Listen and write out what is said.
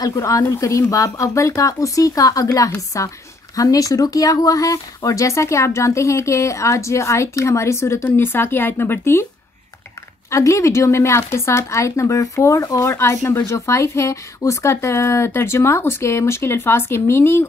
अल-कुरआनुल करीम बाब अव्वल का, उसी का अगला हिस्सा हमने शुरू किया हुआ है। और जैसा कि आप जानते हैं कि आज आयत थी हमारी सूरतुन निसा की आयत नंबर 3। अगली वीडियो में मैं आपके साथ आयत नंबर 4 और आयत नंबर जो 5 है उसका तर्जुमा, उसके मुश्किल अल्फाज के मीनिंग।